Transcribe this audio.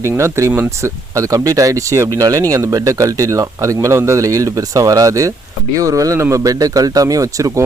3 months அது complete ஆகிடுச்சு அப்படின்னாலே நீங்கள் அந்த பெட்டை கழட்டிடலாம். அதுக்கு மேலே வந்து அதில் ஈல்டு பெருசாக வராது. அப்படியே ஒரு வேளை நம்ம பெட்டை கழட்டாமே வச்சுருக்கோம்.